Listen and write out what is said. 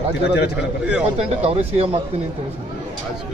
ರಾಜ್ಯ ರಾಜಕಾರಣ. 28ಕ್ಕೆ ಅವರೇ ಸಿಎಂ ಆಗ್ತೀನಿ ಅಂತ ಹೇಳಿ ಸರ್.